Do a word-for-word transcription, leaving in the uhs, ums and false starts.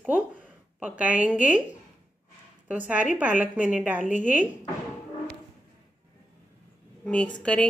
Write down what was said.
को पकाएंगे। तो सारी पालक मैंने डाली है, मिक्स करेंगे।